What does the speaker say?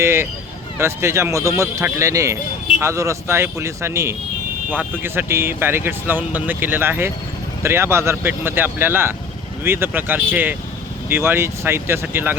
रस्त्याच्या मधोमध थाटल्याने हा जो रस्ता आहे पोलिसांनी वाहतुकीसाठी बॅरिकेड्स लावून बंद केलेला आहे. तर या बाजारपेठमध्ये आपल्याला विविध प्रकारचे दिवाळी साहित्यासाठी लागणारे.